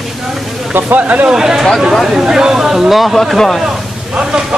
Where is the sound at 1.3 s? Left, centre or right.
Centre.